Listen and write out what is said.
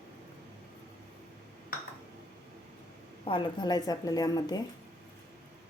पालक घालायचं आपल्याला यामध्ये.